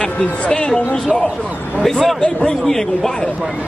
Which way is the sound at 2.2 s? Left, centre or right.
Centre.